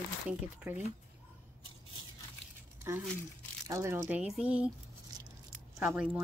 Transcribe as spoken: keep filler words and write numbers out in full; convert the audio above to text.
I just think it's pretty. Um, a little daisy, probably one.